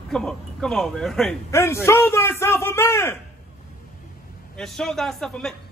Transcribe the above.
Come on, come on, man. Read. And show thyself a man. And show thyself a man.